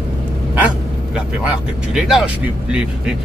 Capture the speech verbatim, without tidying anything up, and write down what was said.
Hein? Il va falloir que tu les lâches, les, les, les,